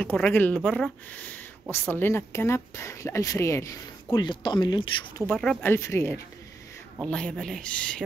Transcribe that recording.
لكم الراجل اللي بره وصل لنا الكنب ل1000 ريال، كل الطقم اللي انتوا شفتوه بره ب1000 ريال. والله يا بلاش.